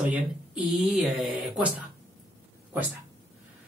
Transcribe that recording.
Oyen y cuesta, cuesta.